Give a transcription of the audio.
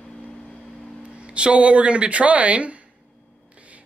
So what we're going to be trying